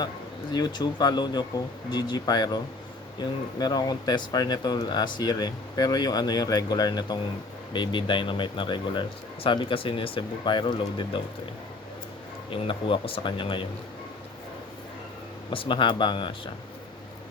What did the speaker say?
YouTube, follow nyo ko, GG Pyro. Yung meron akong test fire nito last year eh. Pero yung ano, yung regular nitong Baby Dynamite na regular. Sabi kasi ni Cebu Pyro, loaded daw to eh. Yung nakuha ko sa kanya ngayon. Mas mahaba nga siya.